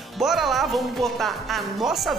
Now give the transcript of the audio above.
Bora lá, vamos botar a nossa